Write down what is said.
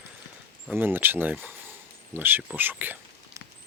А ми починаємо наші пошуки.